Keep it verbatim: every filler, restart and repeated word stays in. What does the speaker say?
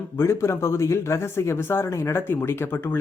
விழுப்புரம் பகுதியில் ரகசிய விசாரணை நடத்தி முடிக்கப்பட்டுள்ளது.